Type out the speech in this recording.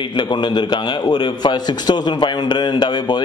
வெயிட்ல கொண்டு வந்திருக்காங்க. ஒரு 6500 இருந்தாவே போதும்.